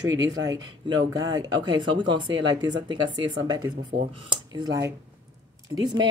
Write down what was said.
It's like, you know, God, okay, so we're going to say it like this. I think I said something about this before. It's like, this man